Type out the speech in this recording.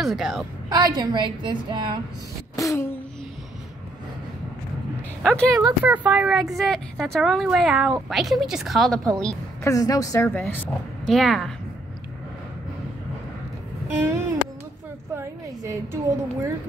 Ago. I can break this down. Okay, look for a fire exit. That's our only way out. Why can't we just call the police? Because there's no service. Yeah. Look for a fire exit. Do all the work.